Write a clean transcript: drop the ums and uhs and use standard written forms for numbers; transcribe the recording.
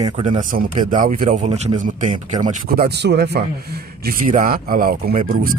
A coordenação no pedal e virar o volante ao mesmo tempo, que era uma dificuldade sua, né, Fá? De virar, olha lá, ó, como é brusca.